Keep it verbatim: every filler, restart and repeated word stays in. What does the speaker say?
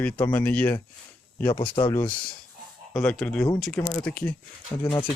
Там в мене є, я поставлю ось електродвигунчики в мене такі на дванадцять.